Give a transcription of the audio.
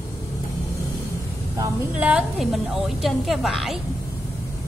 Còn miếng lớn thì mình ủi trên cái vải.